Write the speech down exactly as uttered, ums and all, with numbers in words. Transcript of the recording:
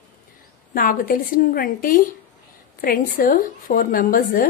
నాకు తెలిసినటువంటి friends four members.